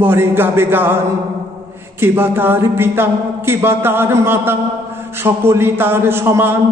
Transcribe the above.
বরে গাবে গান। কে বা তার পিতা, কে বা তার মাতা, সকলই তার সমান।